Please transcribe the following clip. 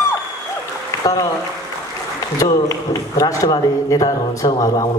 तर जो राष्ट्रवादी नेताहरू हुनुहुन्छ उहाँहरू आउनु।